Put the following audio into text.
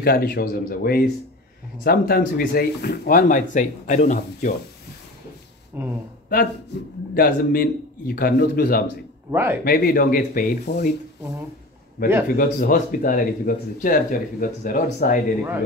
Show them the ways. Sometimes we say, one might say, "I don't have a job." That doesn't mean you cannot do something. Maybe you don't get paid for it. But if you go to the hospital, and if you go to the church, or if you go to the roadside, and if you